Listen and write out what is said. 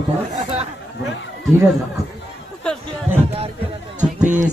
धीरज रखो, चुप्पे।